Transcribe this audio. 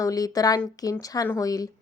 तर आणखीन छान होईल.